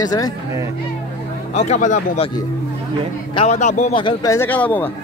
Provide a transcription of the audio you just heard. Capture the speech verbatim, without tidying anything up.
Né? É. Olha o cabo da bomba aqui. É. Cabo da bomba marcando presença, cabo da bomba.